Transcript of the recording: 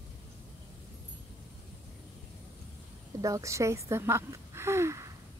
The dogs chase them up.